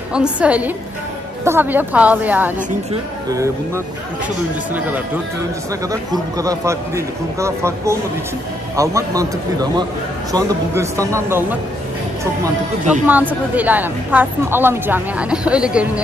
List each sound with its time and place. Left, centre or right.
0.1 s a woman's voice: centre
13.0 s a woman's voice: centre